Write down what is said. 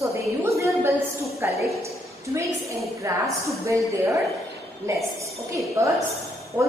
So they use their bills to collect twigs and grass to build their nests. Okay, birds